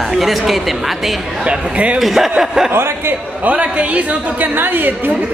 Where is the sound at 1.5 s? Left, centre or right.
Right.